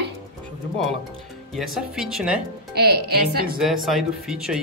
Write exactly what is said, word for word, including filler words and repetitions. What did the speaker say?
Show de bola. E essa é fit, né? Quem É, essa... quiser sair do fit aí.